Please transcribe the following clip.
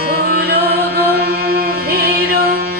গম্ভীর।